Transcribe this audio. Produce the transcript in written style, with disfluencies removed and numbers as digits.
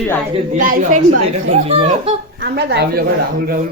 আজকে দিন তুই আমার সাথে এটা করলি বল। আমরা আমি যখন রাহুল রাহুল।